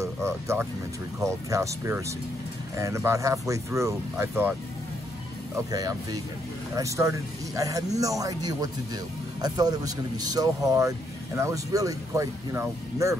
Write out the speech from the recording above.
A documentary called Cowspiracy. And about halfway through, I thought, okay, I'm vegan. And I started to eat. I had no idea what to do. I thought it was going to be so hard, and I was really quite, you know, nervous.